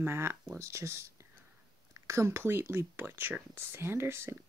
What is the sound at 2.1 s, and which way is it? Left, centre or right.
Speech, right.